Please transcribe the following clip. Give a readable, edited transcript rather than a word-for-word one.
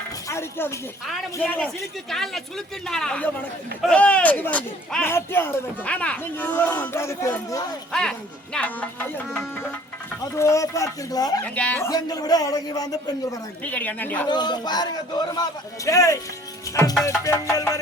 அடிக்காதீங்க. ஆட முடியாத சிலுக்கு கால்ல சுளுக்குன்னாரா? ஐயா வணக்கம். இங்க வாங்க. நாட்டியம் ஆட வேண்டும். ஆமா. நீங்க இருவரும் ஒன்றாக சேர்ந்து ஆ, என்ன? ஐயா, இங்க வாங்க. அதோ பார்த்தீர்களா? எங்க? எங்களை விட அழகி வாழ்ந்த பெண்கள் வராங்க. டீ கடைக்கு அண்ணாண்டியா? பாருங்க தூரமா. டேய், அந்த பெண்கள்.